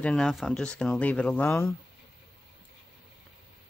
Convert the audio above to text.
Enough, I'm just going to leave it alone.